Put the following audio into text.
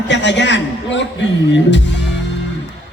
จักรยาน รถดี